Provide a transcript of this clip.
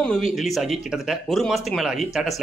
Movie release ஆகி கிட்டத்தட்ட ஒரு மாசத்துக்கு மேல ஆகி தேட்டர்ஸ்ல.